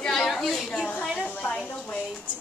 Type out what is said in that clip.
You kind of find a way to.